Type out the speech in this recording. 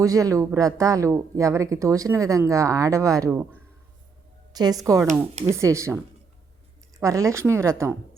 పూజలు, వ్రతాలు ఎవరికి తోచిన విధంగా ఆడవారు చేసుకోవడం విశేషం. వరలక్ష్మి వ్రతం.